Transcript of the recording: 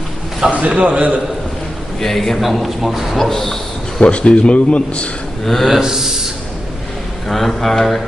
That's it though, really. Yeah, you get not much more. Watch these movements. Yes. Grand Pirate.